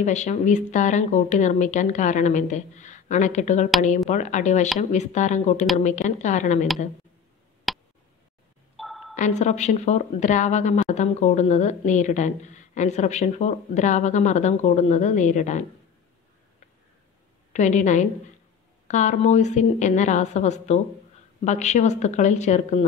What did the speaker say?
അടിവശം വിസ്താരം കൂട്ടി നിർമ്മിക്കാൻ കാരണമെന്ത്? അണക്കെട്ടുകൾ പണിയുമ്പോൾ അടിവശം വിസ്താരം കൂട്ടി നിർമ്മിക്കാൻ കാരണമെന്ത്? ആൻസർ ഓപ്ഷൻ 4, ദ്രാവകമർദ്ദം കൂടുന്നത് നേരിടാൻ. ആൻസർ ഓപ്ഷൻ 4, ദ്രാവകമർദ്ദം കൂടുന്നത് നേരിടാൻ. 29. കാർമോയ്സിൻ എന്ന രാസവസ്തു ഭക്ഷ്യവസ്തുക്കളിൽ ചേർക്കുന്നത്.